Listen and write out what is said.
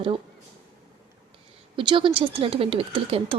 ఉద్యోగం చేస్తున్నటువంటి వ్యక్తులకు ఎంతో